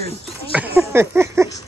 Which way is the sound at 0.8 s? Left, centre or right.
Centre.